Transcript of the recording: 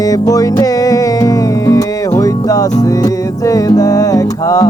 বইনে হইতাছে যে দেখা।